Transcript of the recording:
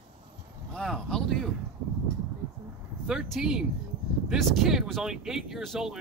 Wow, how old are you? 13. This kid was only 8 years old.